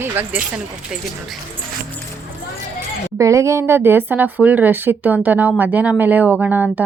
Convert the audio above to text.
ಇವಾಗ ದೇವಸ್ಥಾನಕ್ಕೆ ಹೋಗ್ತಾ ಇದ್ದೀವಿ ನೋಡ್ರಿ. ಬೆಳಗ್ಗೆಯಿಂದ ದೇವಸ್ಥಾನ ಫುಲ್ ರಶ್ ಇತ್ತು ಅಂತ ನಾವು ಮಧ್ಯಾಹ್ನ ಮೇಲೆ ಹೋಗೋಣ ಅಂತ.